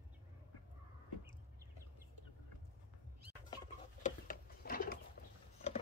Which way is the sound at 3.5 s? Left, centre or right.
Left.